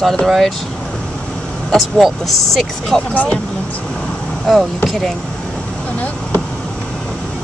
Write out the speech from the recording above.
Side of the road. That's what, the sixth cop car? Here comes the ambulance. Oh, you're kidding. Oh no.